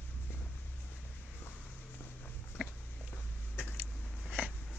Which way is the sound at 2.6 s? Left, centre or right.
Right.